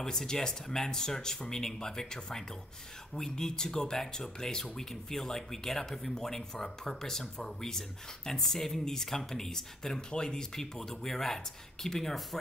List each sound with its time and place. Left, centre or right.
0.0 s speech: centre